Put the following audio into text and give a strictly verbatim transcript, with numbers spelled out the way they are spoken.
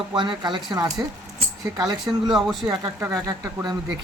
কয়েনের কালেকশন আছে, সেই কালেকশনগুলো অবশ্যই এক একটা এক একটা করে আমি দেখি।